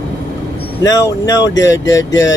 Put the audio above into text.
Now the